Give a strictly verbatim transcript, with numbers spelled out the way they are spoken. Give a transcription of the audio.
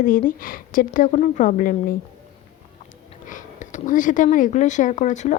দিয়ে দিই, যেটাতে কোনো প্রবলেম নেই। তো তোমাদের সাথে আমার এগুলো শেয়ার করা ছিল।